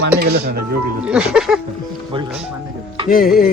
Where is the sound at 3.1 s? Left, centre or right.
Left.